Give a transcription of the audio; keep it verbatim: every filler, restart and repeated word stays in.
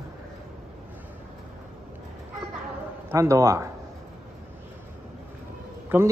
攤到啊？咁。